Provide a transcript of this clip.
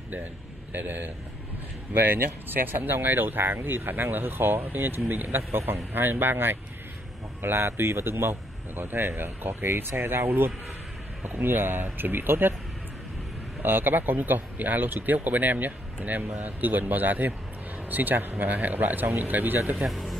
Để về nhé. Xe sẵn giao ngay đầu tháng thì khả năng là hơi khó, tuy nhiên chúng mình cũng đặt vào khoảng 2 đến 3 ngày hoặc là tùy vào từng màu để có thể có cái xe giao luôn và cũng như là chuẩn bị tốt nhất. Các bác có nhu cầu thì alo trực tiếp qua bên em nhé, bên em tư vấn báo giá thêm. Xin chào và hẹn gặp lại trong những cái video tiếp theo.